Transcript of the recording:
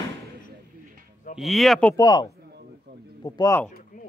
Є, попав. Попав.